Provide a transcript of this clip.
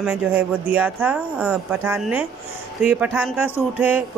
में जो है वो दिया था पठान ने। तो ये पठान का सूट है।